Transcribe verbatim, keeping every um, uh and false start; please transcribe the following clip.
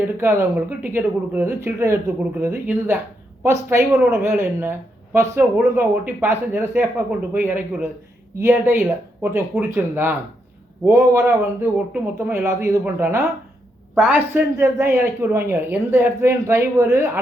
எடுக்காதவங்களுக்கு ticket கொடுக்குறது, சில்லறை எடுத்து கொடுக்குறது, இதுதான் பஸ் டிரைவரோட வேலை. என்ன? பஸ்ஸை ஒழுங்காக ஓட்டி பேசஞ்சரை சேஃபாக கொண்டு போய் இறக்கி விடுறது. இடையில ஒருத்தன் குடிச்சிருந்தான், ஓவராக வந்து ஒட்டு மொத்தமாக எல்லாத்தையும் இது பண்ணுறான்னா பேசஞ்சர் தான் இறக்கி விடுவாங்க. எந்த இடத்துலையும் டிரைவரு.